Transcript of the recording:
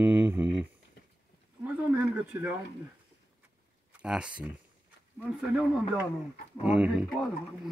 Uhum. Mais ou menos engatilhado, né? Ah, sim. Mas não sei nem o nome dela, não. Uma jeitosa, vaca.